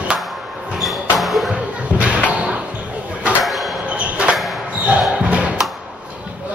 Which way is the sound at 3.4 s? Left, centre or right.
Centre.